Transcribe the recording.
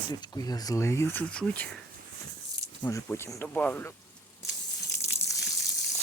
Водичку я злию чуть-чуть. Може, потім добавлю.